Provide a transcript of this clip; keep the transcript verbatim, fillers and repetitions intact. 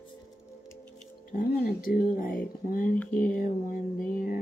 Do I wanna do like one here, one there?